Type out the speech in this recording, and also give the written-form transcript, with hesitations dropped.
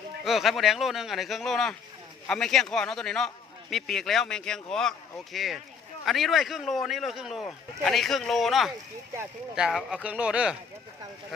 เออไข่มดแดงโลนึงอันนี้ครึ่งโลเนาะเอาแมงแข้งคอเนาะตัวนี้เนาะมีปีกแล้วแมงแข้งคอโอเค อันนี้ด้วยครึ่งโลนี่เลยครึ่งโล อันนี้ครึ่งโลเนาะ จะเอาครึ่งโลเด้อ